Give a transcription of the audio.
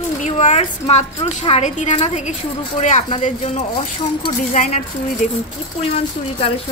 Viewers, মাত্র 3.5 আনা থেকে শুরু করে আপনাদের জন্য অসংখ্য ডিজাইনার চুড়ি। দেখুন কি পরিমাণ চুড়ি কালেকশন।